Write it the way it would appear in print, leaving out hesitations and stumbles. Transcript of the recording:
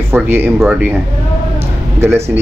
Full ये embroidery है गले से।